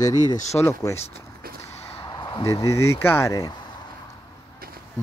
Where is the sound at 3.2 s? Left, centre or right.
Left.